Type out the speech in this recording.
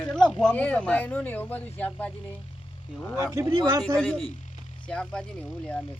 કેટલો ગોમું તમારે? એ દહીંનું ને એવું બધું શાકભાજી ને. એવું? આટલી બધી વાર થઈ ગઈ? શાકભાજી ને એવું લેવા.